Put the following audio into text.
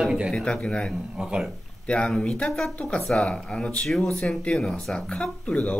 みたいな。出たくないの。うん、わかる。で、三鷹とかさ、中央線っていうのはさ、カップルが